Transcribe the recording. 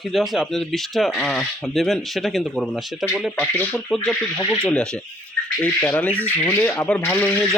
দেওয়া আছে, আপনি যদি বিষটা দেবেন সেটা কিন্তু করবেন না। সেটা করলে পাখির ওপর পর্যাপ্ত ধকল চলে আসে। এই প্যারালাইসিস হলে আবার ভালো হয়ে যায়।